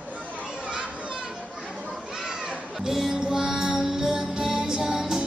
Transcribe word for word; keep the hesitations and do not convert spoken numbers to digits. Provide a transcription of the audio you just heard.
เรียงความเรื่องแม่ฉัน